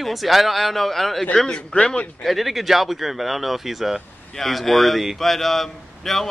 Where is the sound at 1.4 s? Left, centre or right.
Centre.